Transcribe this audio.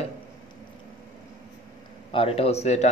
আর এটা হচ্ছে।